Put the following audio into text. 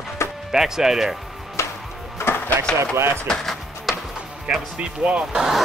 Backside air. Backside blaster. Got a steep wall.